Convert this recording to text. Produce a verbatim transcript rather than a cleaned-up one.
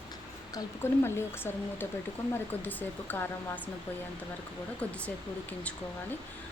కలుపుకొని మళ్ళీ ఒకసారి మూత పెట్టుకొని మరి కొద్దిసేపు కారం వాసన పోయేంత వరకు కూడా కొద్దిసేపు ఉడికించుకోవాలి.